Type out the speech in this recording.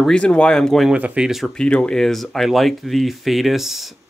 The reason why I'm going with a Phaetus Rapido is I like the Phaetus.